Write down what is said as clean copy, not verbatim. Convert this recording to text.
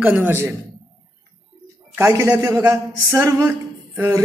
Conversion काय केलं ते बघा, सर्व.